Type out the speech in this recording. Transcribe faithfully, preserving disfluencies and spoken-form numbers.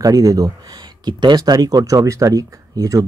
दे दो कि तेईस तारीख और चौबीस तारीख ये जो।